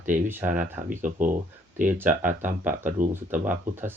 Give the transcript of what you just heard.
te vijānātha bhikkhavo. Te ca ātappamakaruṃ sutvā buddhassa